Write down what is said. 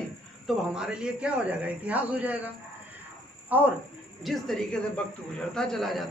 तो हमारे लिए क्या हो जाएगा, इतिहास हो जाएगा। और जिस तरीके से वक्त गुजरता चला जाता।